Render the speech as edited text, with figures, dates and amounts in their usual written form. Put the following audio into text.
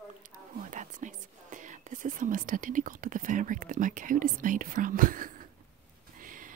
Oh, that's nice. This is almost identical to the fabric that my coat is made from.